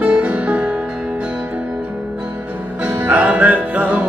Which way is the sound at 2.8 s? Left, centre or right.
Right.